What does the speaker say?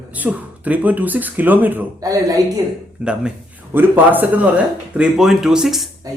3.26 കിലോമീറ്ററോ? അല്ല, light year. എന്റെ അമ്മേ, ഒരു പാർസെക് എന്ന് പറഞ്ഞാൽ 3.26.